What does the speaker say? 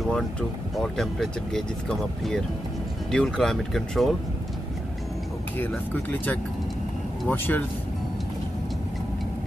Want to, all temperature gauges come up here. Dual climate control. Okay, let's quickly check washers.